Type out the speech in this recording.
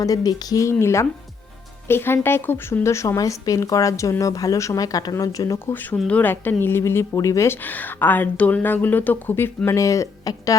দেখিয়েই নিলাম। এখানটায় খুব সুন্দর সময় স্পেন্ড করার জন্য, ভালো সময় কাটানোর জন্য খুব সুন্দর একটা নিরিবিলি পরিবেশ। আর দোলনাগুলো তো খুবই মানে একটা।